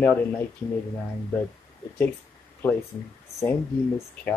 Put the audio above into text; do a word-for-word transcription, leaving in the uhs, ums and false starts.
Out in nineteen eighty-nine, but it takes place in San Dimas, California.